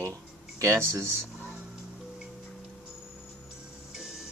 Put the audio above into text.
Guesses.